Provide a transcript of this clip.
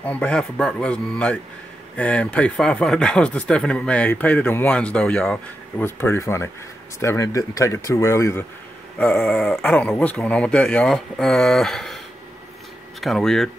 On behalf of Brock Lesnar tonight and pay $500 to Stephanie McMahon. He paid it in ones though, y'all. It was pretty funny. Stephanie didn't take it too well either. I don't know what's going on with that, y'all. It's kind of weird.